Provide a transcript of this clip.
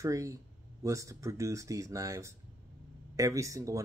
Was to produce these knives, every single one.